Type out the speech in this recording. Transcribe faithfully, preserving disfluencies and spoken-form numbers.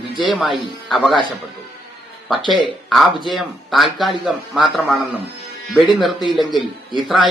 വിജയമായി അവകാശപ്പെട്ടു. പക്ഷേ ആ വിജയം താൽക്കാലികം മാത്രമാണെന്നും വെടിനിർത്തിയില്ലെങ്കിൽ ഇസ്രായേൽ.